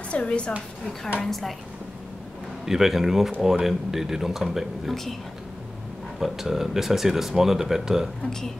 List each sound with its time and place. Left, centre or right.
0.1 s speech: left
1.2 s speech: centre
2.6 s speech: centre
6.1 s speech: centre